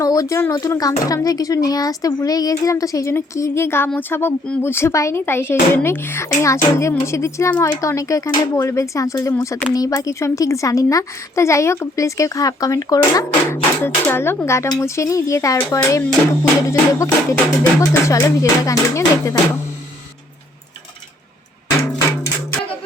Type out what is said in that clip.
ওর জন্য নতুন গামছা টামছা কিছু নিয়ে আসতে ভুলেই গিয়েছিলাম, তো সেই জন্য কী দিয়ে গা মোছাবো বুঝতে পাইনি, তাই সেই জন্যই আমি আঁচল দিয়ে মুছে দিচ্ছিলাম। হয়তো অনেকে এখানে বলবে যে আঁচল দিয়ে মোছাতে নেই বা কিছু, আমি ঠিক জানি না। তো যাই হোক, প্লিজ কেউ খারাপ কমেন্ট করো না। তো চলো গাটা মুছিয়ে নিই, দিয়ে তারপরে একটু পুজো টুজো দেবো, খেতে টেতে দেবো। তো চলো ভিডিওটা কন্টিনিউ দেখতে থাকো।